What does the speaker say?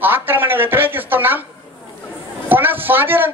ఆక్రమణ వ్యతిరేకిస్తున్నాం, పునఃస్వాధీనం.